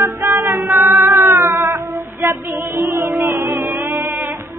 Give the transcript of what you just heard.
करना जबीने।